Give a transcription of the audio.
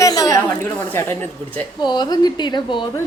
ആ വണ്ടി കൂടെ പോണ ചേട്ടനെ പിടിച്ചേ. ബോധം കിട്ടിയില്ല, ബോധം.